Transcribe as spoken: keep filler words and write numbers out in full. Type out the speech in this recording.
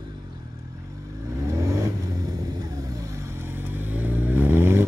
(no speech)